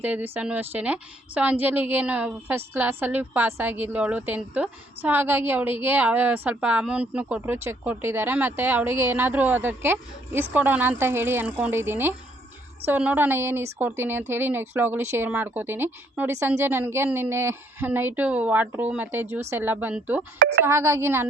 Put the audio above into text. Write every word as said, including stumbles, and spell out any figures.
ದಿವಸನೂ ಅಷ್ಟೇ. So ಅಂಜಲಿಗೇನು first ಕ್ಲಾಸಲ್ಲಿ ಪಾಸಾಗಿದ್ಲು ಅವಳು ಟೆಂತು. ಸೊ ಹಾಗಾಗಿ ಅವಳಿಗೆ ಸ್ವಲ್ಪ ಅಮೌಂಟ್ನು ಕೊಟ್ಟರು, ಚೆಕ್ ಕೊಟ್ಟಿದ್ದಾರೆ. ಮತ್ತು ಅವಳಿಗೆ ಏನಾದರೂ ಅದಕ್ಕೆ ಇಸ್ಕೊಡೋಣ ಅಂತ ಹೇಳಿ ಅಂದ್ಕೊಂಡಿದ್ದೀನಿ. ಸೊ ನೋಡೋಣ ಏನು ಇಸ್ಕೊಡ್ತೀನಿ ಅಂತ ಹೇಳಿ ನೆಕ್ಸ್ಟ್ ವ್ಲಾಗಲ್ಲಿ ಶೇರ್ ಮಾಡ್ಕೋತೀನಿ. ನೋಡಿ, ಸಂಜೆ ನನಗೆ ನಿನ್ನೆ ನೈಟು ವಾಟ್ರು ಮತ್ತು ಜ್ಯೂಸ್ ಎಲ್ಲ ಬಂತು. ಸೊ ಹಾಗಾಗಿ ನಾನು.